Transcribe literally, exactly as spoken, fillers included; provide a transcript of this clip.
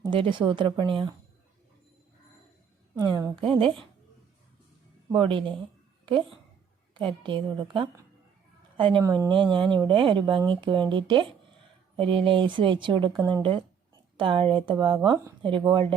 ഇതൊരു സൂത്രപ്പണിയാണ്. ഇനി നമുക്ക് ഇത് ബോഡിയിലേക്ക് കട്ട് ചെയ്ത് കൊടുക്കാം. അതിന് മുന്നേ ഞാനിവിടെ ഒരു ഭംഗിക്ക് വേണ്ടിയിട്ട് ഒരു ലേസ് വെച്ച് കൊടുക്കുന്നുണ്ട്. താഴത്തെ ഭാഗം ഒരു ഗോൾഡൻ.